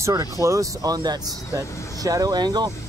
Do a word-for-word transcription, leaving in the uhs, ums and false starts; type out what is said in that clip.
Sort of close on that, that shadow angle.